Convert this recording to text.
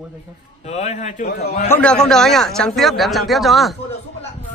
Rồi, hai chuột thoải mái. Không được, không được anh ạ, trắng tiếp, để em trắng tiếp cho.